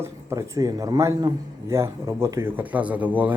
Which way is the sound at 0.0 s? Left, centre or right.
Centre.